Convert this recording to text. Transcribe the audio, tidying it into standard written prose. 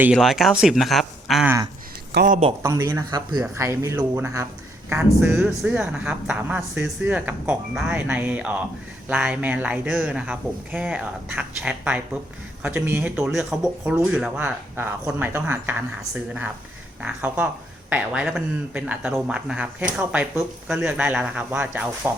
490 นะครับ ก็บอกตรงนี้นะครับ เผื่อใครไม่รู้นะครับ การซื้อเสื้อนะครับ สามารถซื้อเสื้อกับกล่องได้ในLINE MAN Rider นะครับผมแค่ทักแชทไปปุ๊บเขาจะมีให้ตัวเลือกเขาบอกเขารู้อยู่แล้วว่าคนใหม่ต้องหาการหาซื้อนะครับนะเขาก็แปะไว้แล้วมันเป็นอัตโนมัตินะครับ แค่เข้าไปปุ๊บก็เลือกได้แล้วนะครับ ว่าจะเอากล่อง